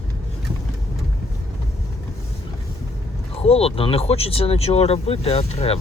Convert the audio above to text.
Холодно, не хочеться нічого робити, а треба.